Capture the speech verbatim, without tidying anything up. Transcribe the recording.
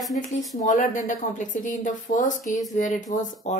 Definitely smaller than the complexity in the first case where it was